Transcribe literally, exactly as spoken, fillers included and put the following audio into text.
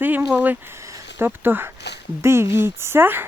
Символи. Тобто дивіться.